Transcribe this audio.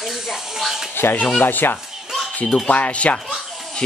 Și ajung așa. Și după aia așa. Și